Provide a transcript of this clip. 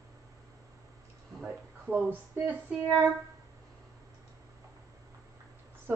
Let close this here. So